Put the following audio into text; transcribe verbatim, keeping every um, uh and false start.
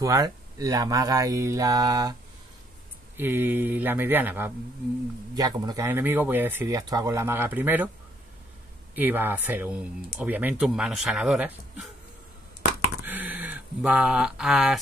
Actuar la maga y la y la mediana. Va, ya como no quedan enemigos, voy a decidir actuar con la maga primero. Y va a hacer un, obviamente, un manos sanadoras. Va a